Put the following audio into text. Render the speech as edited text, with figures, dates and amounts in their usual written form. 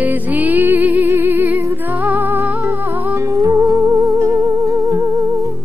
Désir d'amour.